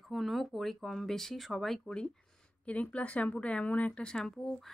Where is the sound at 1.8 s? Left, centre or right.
Centre.